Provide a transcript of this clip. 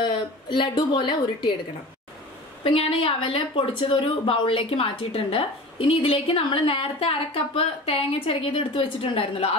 ലഡു പോലെ ഉരുട്ടിയെടുക്കണം. ഇപ്പം ഞാൻ ഈ അവല് പൊടിച്ചതൊരു ബൗളിലേക്ക് മാറ്റിയിട്ടുണ്ട്. ഇനി ഇതിലേക്ക് നമ്മൾ നേരത്തെ അരക്കപ്പ് തേങ്ങ ചിരകിയത് എടുത്തു വെച്ചിട്ടുണ്ടായിരുന്നല്ലോ,